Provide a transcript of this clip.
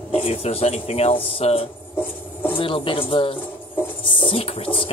Maybe if there's anything else, a little bit of a secrets.